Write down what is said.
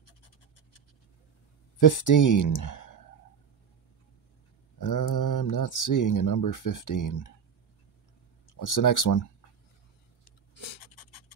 15. I'm not seeing a number 15. What's the next one?